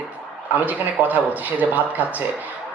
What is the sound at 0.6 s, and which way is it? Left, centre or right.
Speech, right.